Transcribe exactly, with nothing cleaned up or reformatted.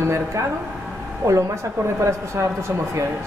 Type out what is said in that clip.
Mercado o lo más acorde para expresar tus emociones?